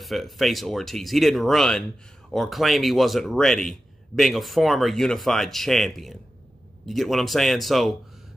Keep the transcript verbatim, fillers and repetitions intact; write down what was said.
Face Ortiz. He didn't run or claim he wasn't ready, being a former unified champion. You get what I'm saying? So